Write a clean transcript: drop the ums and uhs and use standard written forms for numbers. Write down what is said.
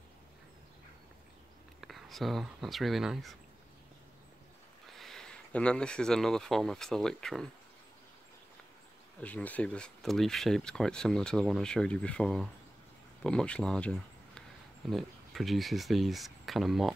So that's really nice. And then this is another form of Thalictrum. As you can see, the leaf shape's quite similar to the one I showed you before, but much larger. And it produces these kind of